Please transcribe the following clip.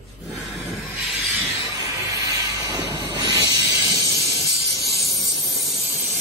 (no speech)